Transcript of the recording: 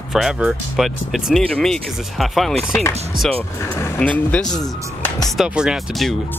forever, but it's new to me because I finally seen it. So, and then this is stuff we're gonna have to do.